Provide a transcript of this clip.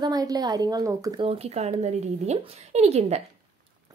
കാര്യങ്ങൾ നോക്കി കാണുന്ന ഒരു രീതിയും എനിക്കുണ്ട്.